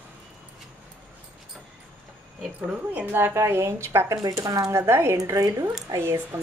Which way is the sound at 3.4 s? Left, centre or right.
Right.